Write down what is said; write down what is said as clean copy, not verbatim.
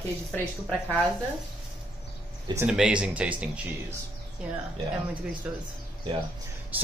Queijo fresco para casa. It's an amazing tasting cheese. Yeah, é muito gostoso. Yeah.